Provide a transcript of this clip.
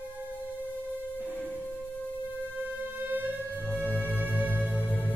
(no speech)